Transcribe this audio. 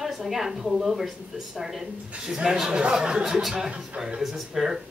Notice I gotten pulled over since this started. She's mentioned this one or two times, right? Is this fair?